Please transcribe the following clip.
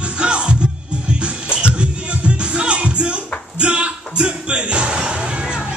Come on. Be the epitome. Do, da, dippity.